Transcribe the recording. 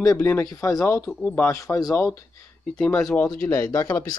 Neblina aqui faz alto, o baixo faz alto e tem mais o alto de LED. Dá aquela piscada.